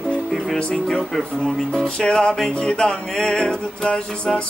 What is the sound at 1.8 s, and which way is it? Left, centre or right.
Music, centre.